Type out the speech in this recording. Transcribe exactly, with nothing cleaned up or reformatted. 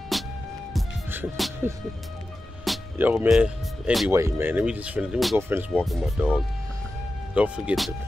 Yo, man. Anyway, man, let me just finish. Let me go finish walking my dog. Don't forget to